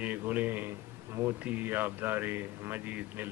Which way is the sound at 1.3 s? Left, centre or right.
Right.